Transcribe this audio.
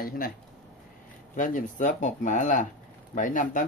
Như thế này. Lên dùm shop một mã là 7589.